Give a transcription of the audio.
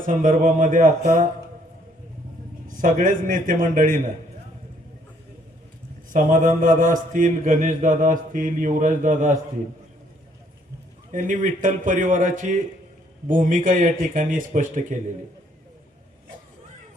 संदर्भामध्ये आता सगळेच नेते मंडळीनं, समाधानदादा असतील, गणेशदादा असतील, युवराजदादा असतील, यांनी विठ्ठल परिवाराची भूमिका या ठिकाणी स्पष्ट केलेली.